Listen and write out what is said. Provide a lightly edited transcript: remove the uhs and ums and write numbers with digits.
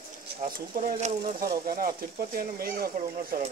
ఆ సూపర్వైజర్ ఉన్నాడు సార్ ఒక ఆయన, ఆ తిరుపతి అని మెయిన్ అక్కడ ఉన్నాడు సార్.